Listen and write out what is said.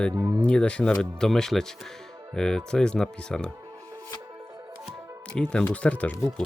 Nie da się nawet domyśleć, co jest napisane. I ten booster też był pusty.